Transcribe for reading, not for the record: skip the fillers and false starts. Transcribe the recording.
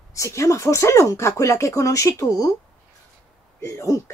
Si chiama forse Lonca quella che conosci tu? Lonca?